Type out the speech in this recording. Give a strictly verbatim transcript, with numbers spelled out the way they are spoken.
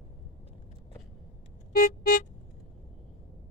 (no speech)